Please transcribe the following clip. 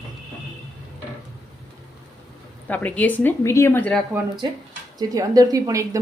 તો આપણે ગેસને મીડિયમ જ રાખવાનું છે, જેથી અંદરથી પણ એકદમ.